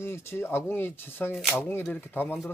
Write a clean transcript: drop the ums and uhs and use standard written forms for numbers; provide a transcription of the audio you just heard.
아궁이 지상에 아궁이를 이렇게 다 만들었.